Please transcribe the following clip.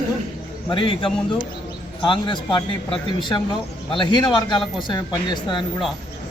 మరియు ఇక ముందు కాంగ్రెస్ పార్టీ ప్రతి విషయంలో బలహీన వర్గాల కోసమే పనిచేస్తుందని కూడా.